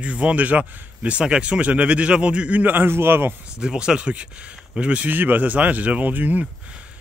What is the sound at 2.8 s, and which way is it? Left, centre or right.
Speech, right.